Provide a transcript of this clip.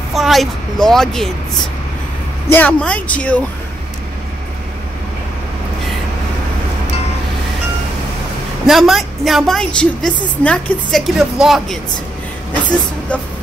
5 logins. Now, mind you, this is not consecutive logins. This is the